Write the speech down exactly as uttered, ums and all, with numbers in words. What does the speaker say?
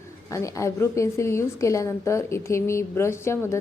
आणि eyebrow pencil use केल्यानंतर इथे मी ब्रशच्या मदत.